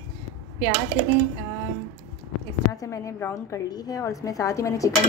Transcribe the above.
प्याज देखें इस तरह से मैंने ब्राउन कर ली है और इसमें साथ ही मैंने चिकन।